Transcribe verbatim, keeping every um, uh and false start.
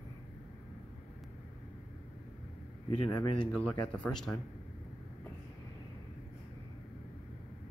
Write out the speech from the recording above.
You didn't have anything to look at the first time.